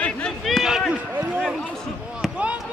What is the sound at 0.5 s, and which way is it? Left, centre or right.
Run, centre.